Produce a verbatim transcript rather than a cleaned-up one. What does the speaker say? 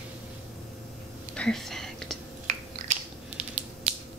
Perfect.